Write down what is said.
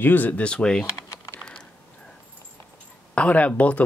Use it this way, I would have both of